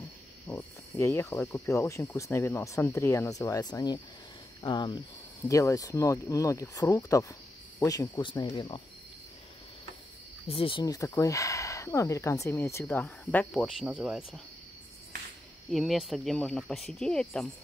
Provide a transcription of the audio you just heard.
Вот, я ехала и купила очень вкусное вино. Сангрия называется. Они делают с многих фруктов очень вкусное вино. Здесь у них такой, ну, американцы имеют всегда, back porch называется. И место, где можно посидеть там.